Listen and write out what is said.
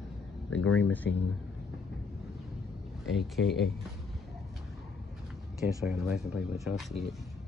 The Green Machine, AKA. Can't show you the license plate, but y'all see it.